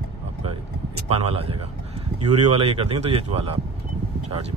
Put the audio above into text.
आपका स्पान वाला आ जाएगा। यूरियो वाला ये कर देंगे तो ये वाला आप चार्ज।